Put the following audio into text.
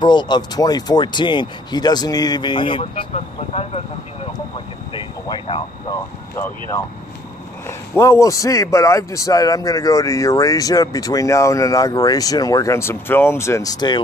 Of 2014, he doesn't even. I know, but that doesn't mean that Obama can stay in the White House. So you know. Well, we'll see, but I've decided I'm going to go to Eurasia between now and inauguration and work on some films and stay.